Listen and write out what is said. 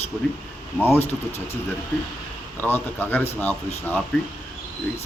చేసుకుని మావోయిస్టులతో చర్చలు జరిపి తర్వాత కగారేసిన ఆపరేషన్ ఆపి.